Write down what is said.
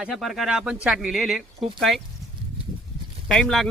अशा प्रकारे आपण छाटणी लिहिले, खूप काही टाइम लागणार.